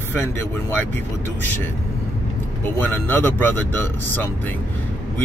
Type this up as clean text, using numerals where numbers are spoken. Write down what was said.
Offended when white people do shit. But when another brother does something, we